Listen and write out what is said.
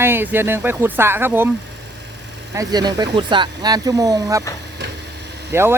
ให้เสี่ยหนึ่งไปขุดสระครับผม ให้เสี่ยหนึ่งไปขุดสระงานชั่วโมงครับ เดี๋ยว